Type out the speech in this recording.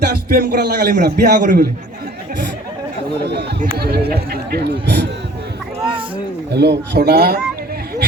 প্রেম করা লাগালি আমরা বিয়া করে বলে। হ্যালো সোনা।